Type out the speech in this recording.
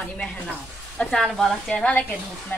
पानी में है ना, अचान वाला चेहरा लेके धूप में।